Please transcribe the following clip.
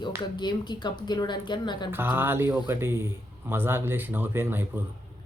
ఒక గేమ్కి కప్ గెలవడానికి అని నాకు అనిపించింది. ఖాళీ ఒకటి మజాక్ చేసి నవ్వుపేయంగా అయిపోదు.